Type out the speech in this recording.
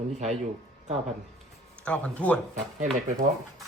วันนี้ขายอยู่9,000 9,000ถ้วน ครับให้เหล็กไปพร้อม